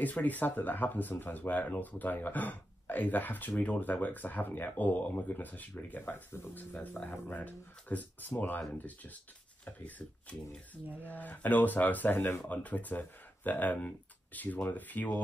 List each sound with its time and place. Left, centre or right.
0.0 s speech: left